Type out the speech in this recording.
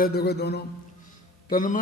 देखो दोनों तन्मय।